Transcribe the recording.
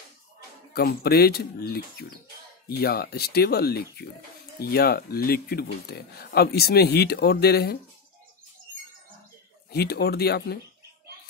Compressed liquid या stable liquid या liquid बोलते हैं। अब इसमें हीट और दे रहे हैं, हीट और दिया आपने।